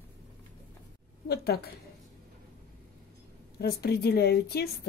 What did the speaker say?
Вот так распределяю тесто.